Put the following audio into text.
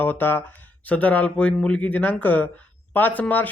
होता. सदर अल्पवयीन मुलगी दिनांक 5 मार्च.